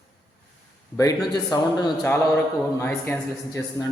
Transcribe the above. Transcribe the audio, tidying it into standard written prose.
బయట నుంచి సౌండ్ను చాలా వరకు నాయిస్ క్యాన్సిలేషన్ చేస్తుందండి.